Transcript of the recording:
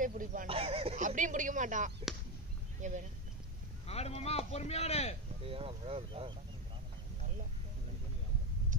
பிடிப்பான்டா, அப்படியும் பிடிக்க மாட்டான். என் பேரு ஆடு மாமா, பொறுமையாடு.